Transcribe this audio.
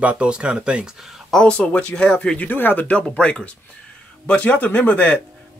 About those kind of things. Also, what you have here, you do have the double breakers, but you have to remember that.